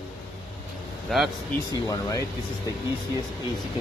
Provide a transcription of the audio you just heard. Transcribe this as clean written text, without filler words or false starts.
That's easy one, right? This is the easiest AC.